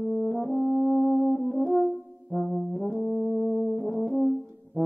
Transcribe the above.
(no speech)